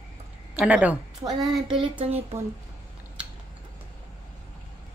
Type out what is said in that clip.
Kana daw. Wala na pilit ng ipon.